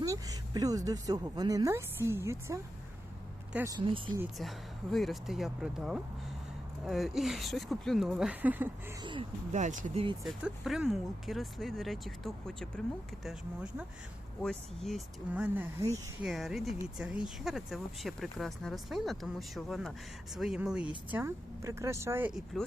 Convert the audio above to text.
Плюс до всього вони насіються. Те, що насіється, виросте, я продам. І щось куплю нове. Далі, дивіться, тут примулки росли. До речі, хто хоче примулки, теж можна. Ось є у мене гейхери. Дивіться, гейхера — це взагалі прекрасна рослина, тому що вона своїм листям прикрашає і плюс.